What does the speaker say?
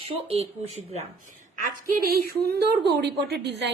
121 গ্রাম। আজকের এই সুন্দর গৌরীপটের ডিজাইন।